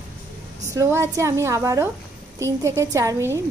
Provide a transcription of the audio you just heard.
Slow আছে, আমি আবারও 3 থেকে 4 মিনিট।